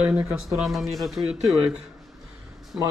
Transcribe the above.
Kolejny Castorama mi ratuje tyłek.